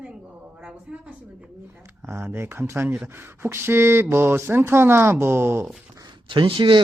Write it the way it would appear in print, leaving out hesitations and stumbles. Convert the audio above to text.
거라고 생각하시면 됩니다. 아, 네, 감사합니다. 혹시 뭐 센터나 뭐 전시회